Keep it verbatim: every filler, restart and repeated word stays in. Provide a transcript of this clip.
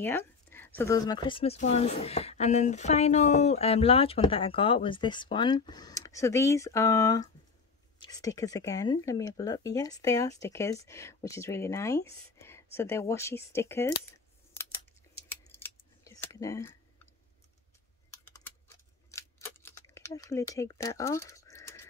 Here. So those are my Christmas ones. And then the final um, large one that I got was this one. So these are stickers again. Let me have a look. Yes, they are stickers, which is really nice. So they're washi stickers. Just gonna carefully take that off.